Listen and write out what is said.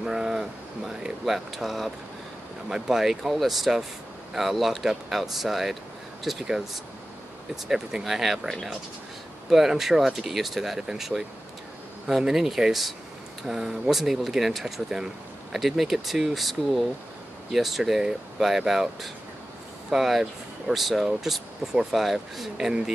My laptop, my bike, all that stuff locked up outside, just because it's everything I have right now. But I'm sure I'll have to get used to that eventually. In any case, wasn't able to get in touch with him. I did make it to school yesterday by about 5 or so, just before 5, and